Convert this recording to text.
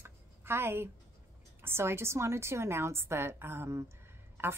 Hi. So I just wanted to announce that after